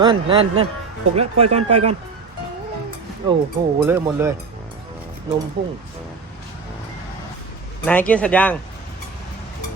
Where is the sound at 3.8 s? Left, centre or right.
Centre.